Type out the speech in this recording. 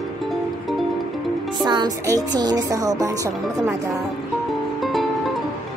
Psalms 18, it's a whole bunch of them. Look at my dog.